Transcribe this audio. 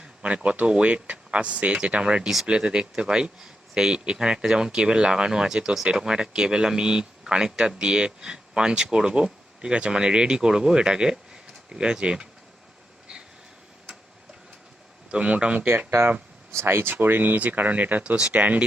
মানে কত ওয়েট আসছে, যেটা আমরা ডিসপ্লেতে দেখতে পাই। সেই এখানে একটা যেমন কেবেল লাগানো আছে, তো সেরকম একটা কেবেল আমি কানেক্টার দিয়ে পাঞ্চ করব, ঠিক আছে, মানে রেডি করব এটাকে, ঠিক আছে। তো মোটামুটি একটা সাইজ করে নিয়েছি, কারণ এটা তো স্ট্যান্ডই।